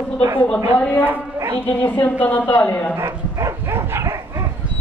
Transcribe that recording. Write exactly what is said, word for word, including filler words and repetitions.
Судакова Дарья и Денисенко Наталья.